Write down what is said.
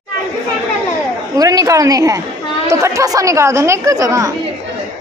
उरे निकालने हैं। हाँ। तो इकट्ठा सा निकाल देना एक जगह।